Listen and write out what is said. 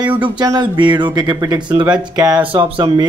YouTube channel बीरो के prediction. तो गाइस कैसे आप सब,